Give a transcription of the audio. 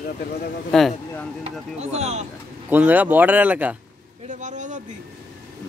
হ্যাঁ, কোন জায়গা? বর্ডার এলাকা।